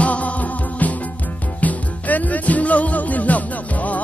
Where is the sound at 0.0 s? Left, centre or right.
Left.